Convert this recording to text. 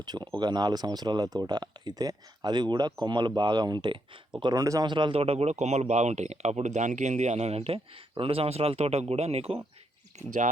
ఒక 4 సంవత్సరాల తోట అయితే అది కూడా కొమ్మలు బాగా ఉంటాయి. ఒక 2 సంవత్సరాల తోట కూడా కొమ్మలు బాగుంటాయి. అప్పుడు దానికి ఏంది అని అంటే 2 సంవత్సరాల తోటకు కూడా నీకు.